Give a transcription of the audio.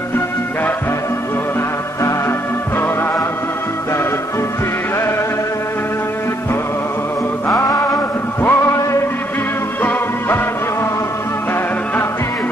Che è suonata l'ora del fucile. Cosa vuoi di più, compagno, per capire?